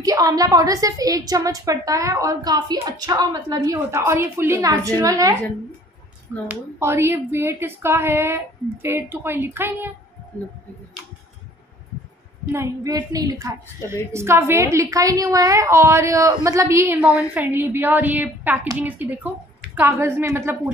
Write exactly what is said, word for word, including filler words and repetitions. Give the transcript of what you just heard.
क्योंकि आंवला पाउडर सिर्फ एक चम्मच पड़ता है और काफ़ी अच्छा मतलब ये होता है। और ये फुल्ली नेचुरल है। और ये वेट इसका है, वेट तो कोई लिखा ही नहीं है, नहीं वेट नहीं लिखा है, इसका वेट लिखा ही नहीं हुआ है। और मतलब ये एनवायरनमेंट फ्रेंडली भी है। और ये पैकेजिंग इसकी देखो कागज़ में मतलब पूरी।